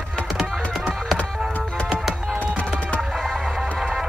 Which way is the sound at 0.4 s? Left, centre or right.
Centre.